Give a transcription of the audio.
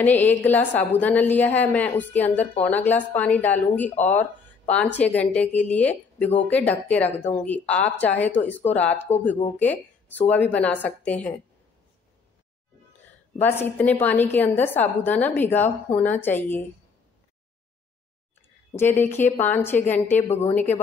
मैंने एक गिलास साबूदाना लिया है, मैं उसके अंदर पौना गिलास पानी डालूंगी और 5-6 घंटे के लिए भिगो के ढक के रख दूंगी। आप चाहे तो इसको रात को भिगो के सुबह भी बना सकते हैं। बस इतने पानी के अंदर साबूदाना भीगा होना चाहिए। ये देखिए 5-6 घंटे भिगोने के बाद।